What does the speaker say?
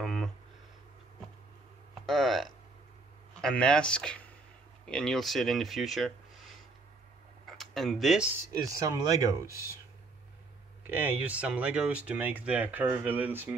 A mask, and you'll see it in the future. And this is some Legos. Okay, I used some Legos to make the curve a little